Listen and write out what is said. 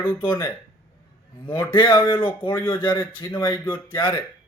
ખેડૂતોને મોઢે આવેલો કોળિયો જ્યારે છીનવાઈ ગયો ત્યારે.